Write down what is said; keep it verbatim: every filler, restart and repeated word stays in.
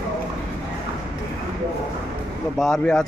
तो बाहर भी आ।